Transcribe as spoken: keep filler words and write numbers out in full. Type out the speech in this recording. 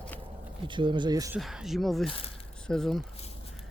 Liczyłem, że jeszcze zimowy sezon.